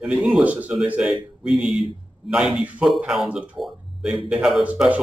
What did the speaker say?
In the English system, they say we need 90 foot-pounds of torque. They have a special